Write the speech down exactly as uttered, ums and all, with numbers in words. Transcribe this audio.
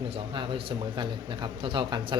หนึ่งสองห้า ก็จะเสมอกันเลยนะครับ เท่าๆกันส